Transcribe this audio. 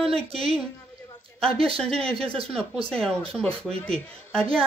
Wana akei, abi achange na ye vie, aza so na posa ya kosomba fruit te. Abi.